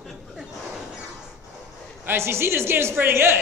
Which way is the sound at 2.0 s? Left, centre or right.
Right.